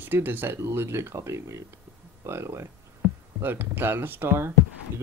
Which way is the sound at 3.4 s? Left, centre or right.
Right.